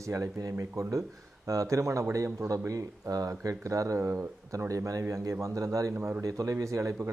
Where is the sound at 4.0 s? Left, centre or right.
Right.